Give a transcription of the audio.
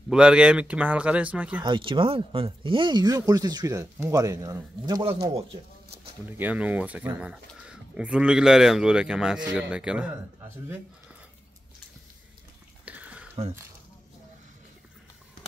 Bularga ham ikki mahal qaraysizmi aka? Ha, ikki mahal. Mana. Ye, yurib qo'li tez tushib ketadi. Buni qarang endi, ana. Buni ham bolasi novvoscha. Buniki ham novvos ekan mana. Uzunliklari ham zo'r ekan mana sigirlar akalar. Asilbek. Mana.